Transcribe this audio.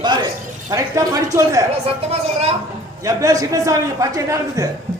பாரு, கரெக்டா படிச்சு சொல்ற. சத்தமா சொல்றா. என் பேர் சின்னசாமி. பச்சை என்ன இருக்குது?